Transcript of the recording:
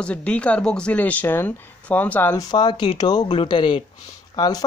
Decarboxylation forms alpha ketoglutarate. Alpha